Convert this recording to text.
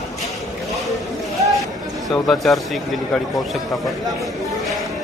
14,400 विकलेली गाडी पाहू शकता आपण.